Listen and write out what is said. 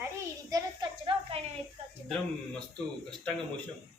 Daddy, ఇద్దరు ఎత్తుకొచ్చిరా, ఒక ఆయన ఎత్తుకొచ్చిరా? ఇద్దరం మస్తు కష్టంగా మోసినాం.